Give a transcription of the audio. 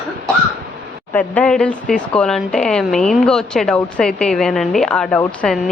పెద్ద ఐడల్స్ తీసుకోవాలంటే మెయిన్గా వచ్చే డౌట్స్ అయితే ఇవేనండి. ఆ డౌట్స్ అన్నీ.